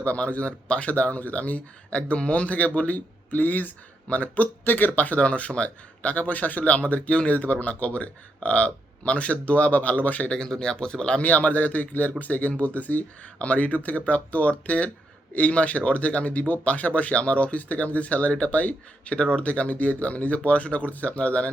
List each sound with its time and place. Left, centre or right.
0.0 s speech: left
4.6 s speech: left
4.9 s speech: left
10.2 s speech: centre